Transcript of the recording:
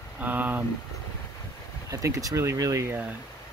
I think it's really, really